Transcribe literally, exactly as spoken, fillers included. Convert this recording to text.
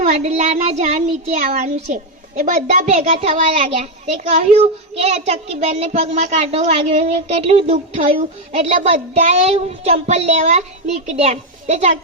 વડલાના ઝાડ નીચે આવવાનું છે. તે બધા ભેગા થવા લાગ્યા. તે કહ્યું કે ચક્કીબેનને પગમાં કાંટો વાગ્યો છે, કેટલું દુઃખ થયું. એટલે બધાએ ચંપલ લેવા નીકળ્યા. તે.